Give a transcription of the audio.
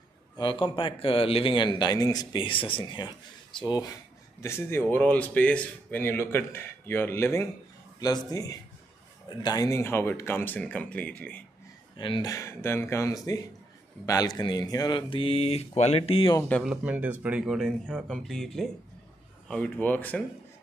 Compact living and dining spaces in here. So this is the overall space when you look at your living plus the dining, how it comes in completely. And then comes the balcony in here. The quality of development is pretty good in here completely, how it works in.